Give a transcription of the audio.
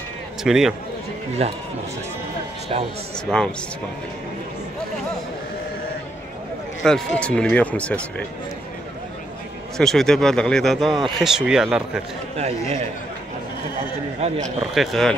8؟ لا ما وصلتش، 7 ونص. 7 ونص تبارك الله. 1875. تنشوف دابا هاد الغليظ هذا رخيص شوية على الرقيق. اييه، الرقيق عاوتاني غالي. الرقيق غالي.